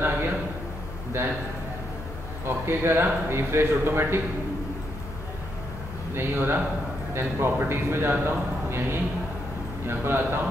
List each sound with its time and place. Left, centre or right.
1.1 s a man's voice: right
2.4 s a man's voice: right
6.1 s a man's voice: right